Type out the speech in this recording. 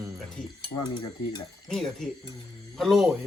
กะทิ ว่ามีกะทิแหละ มีกะทิพะโล้